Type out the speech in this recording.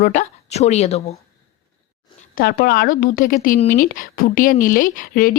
গুঁড়োটা ছড়িয়ে দেবো। তারপর আরও 2 থেকে 3 মিনিট ফুটিয়ে নিলেই রেডি।